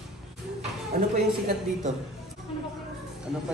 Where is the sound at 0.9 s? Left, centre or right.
Right.